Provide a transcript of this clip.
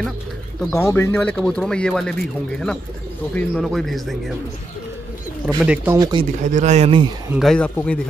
ना, तो गांव भेजने वाले कबूतरों में ये वाले भी होंगे, है ना, तो फिर इन दोनों को ही भेज देंगे अब। और अब मैं देखता हूँ वो कहीं दिखाई दे रहा है या नहीं। गाइस आपको कहीं दिखाई